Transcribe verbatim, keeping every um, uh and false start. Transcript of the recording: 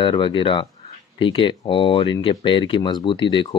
वगैरह, ठीक है। और इनके पैर की मजबूती देखो।